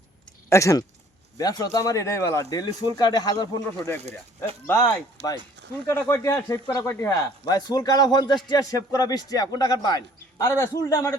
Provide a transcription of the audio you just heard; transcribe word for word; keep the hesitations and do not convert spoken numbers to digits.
Action. ব্যবসা তো আমার এটাই ভালো, ডেলি চুল কাটে হাজার পনেরোশো টাকা করে। এ, ভাই। ভাই। চুল কাটা কয়টি হ্যাঁ, শেভ করা কয়টি হ্যাঁ? ভাই, চুল কাটা পঞ্চাশ টাকা, শেভ করা বিশ টাকা, কোনটা কাটবেন? আরে ভাই, চুলটা আমার।